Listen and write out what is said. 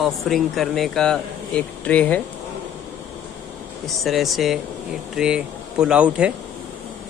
Offering करने का एक ट्रे है, इस तरह से ये tray pull out है।